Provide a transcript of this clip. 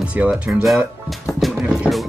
See how that turns out. Don't have to drill.